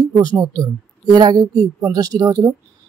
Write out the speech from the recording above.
প্রশ্ন উত্তর। এর আগে কি 50টি দেওয়া ছিল।